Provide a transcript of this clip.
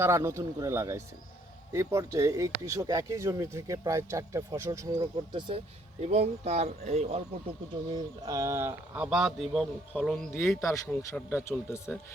চারা নতুন করে লাগাইছেন। এই পর্যায়ে এই কৃষক একই জমি থেকে প্রায় 4টা ফসল সংগ্রহ করতেছে এবং তার এই অল্পটুকু জমির আবাদ এবং ফলন দিয়েই তার সংসারটা চলতেছে।